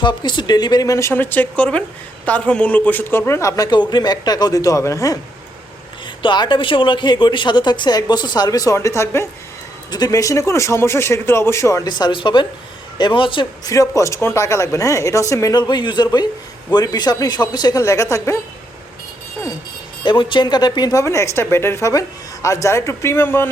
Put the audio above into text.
সব কিছু ডেলিভারি ম্যানের সামনে চেক করবেন, তারপর মূল্য পরিশোধ করবেন। আপনাকে অগ্রিম এক টাকাও দিতে হবে না। হ্যাঁ, তো আরেকটা বিষয় বলে রাখি, এই ঘড়িটির সাথে থাকছে 1 বছর সার্ভিস ওয়ারেন্টি থাকবে। যদি মেশিনে কোনো সমস্যা, সেক্ষেত্রে অবশ্যই ওয়ারেন্টি সার্ভিস পাবেন এবং হচ্ছে free of cost, কোনো টাকা লাগবে না। হ্যাঁ, এটা হচ্ছে ম্যানুয়াল বই, ইউজার বই, গরিব বিষয় আপনি সব কিছু এখানে লেখা থাকবে। এবং চেন কাটা পিন পাবেন, এক্সট্রা ব্যাটারি পাবেন। আর যারা একটু প্রিমিয়াম।